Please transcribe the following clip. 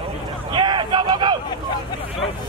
Yeah, go, go, go!